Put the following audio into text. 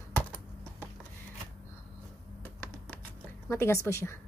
Matigas po siya.